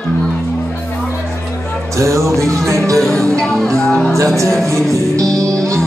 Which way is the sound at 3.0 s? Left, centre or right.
Centre.